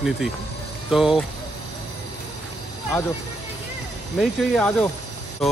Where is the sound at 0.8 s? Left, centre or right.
Centre.